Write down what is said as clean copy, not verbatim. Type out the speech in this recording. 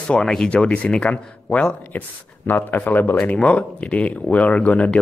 Warna hijau di sini kan. Well, it's not available anymore. Jadi we're gonna deal.